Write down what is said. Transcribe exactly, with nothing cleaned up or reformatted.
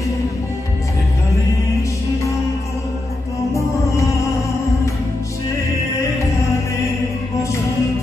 যেখানে সীমান্ত তোমার সেখানে বসন্ত।